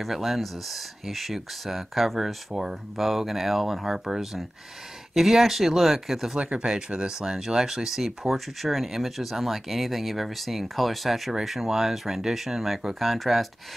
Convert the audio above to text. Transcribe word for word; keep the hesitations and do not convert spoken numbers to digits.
Favorite lenses. He shoots uh, covers for Vogue and Elle and Harper's, and if you actually look at the Flickr page for this lens, you'll actually see portraiture and images unlike anything you've ever seen, color saturation-wise, rendition, micro contrast.